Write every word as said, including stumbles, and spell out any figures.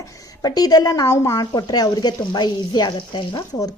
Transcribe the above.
But ಇದೆಲ್ಲ ನಾವು ಮಾಡಿಕೊಟ್ರೆ ಅವರಿಗೆ ತುಂಬ ಈಸಿ ಆಗುತ್ತೆ ಅಲ್ವಾ? ಸೊ.